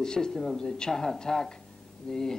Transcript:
The system of the Chahatak, the